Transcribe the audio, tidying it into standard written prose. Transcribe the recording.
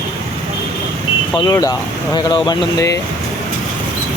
ఫలూడా ఇక్కడ ఒక బండి ఉంది.